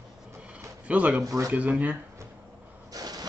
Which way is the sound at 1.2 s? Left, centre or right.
Right.